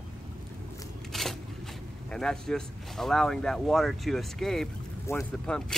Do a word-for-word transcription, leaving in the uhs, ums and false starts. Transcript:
And that's just allowing that water to escape once the pump